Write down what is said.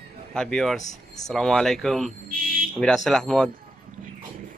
Hi viewers, আসসালামু আলাইকুম। আমি রাসেল আহমদ।